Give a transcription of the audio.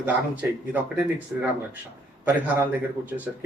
దానం చేయి. ఇది ఒక్కటే నీకు శ్రీరామ రక్ష. పరిహారాల దగ్గరకు వచ్చేసరికి.